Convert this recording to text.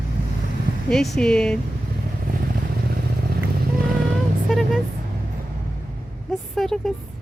Yeşil. Aa, sarı kız. Kız sarı kız.